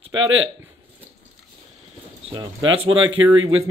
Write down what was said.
That's about it. So that's what I carry with